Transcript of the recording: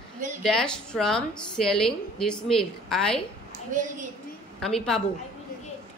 Dash from selling this milk. I Will get. আমি পাবো।